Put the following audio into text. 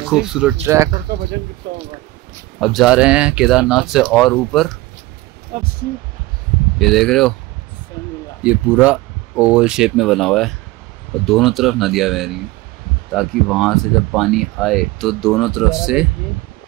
खूबसूरत ट्रैक। अब जा रहे हैं केदारनाथ से और ऊपर। ये देख रहे हो, ये पूरा ओवल शेप में बना हुआ है और दोनों तरफ नदियाँ बह रही हैं, ताकि वहाँ से जब पानी आए तो दोनों तरफ से।